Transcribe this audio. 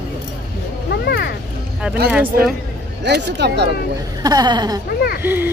Mama. Albini has to. Mama.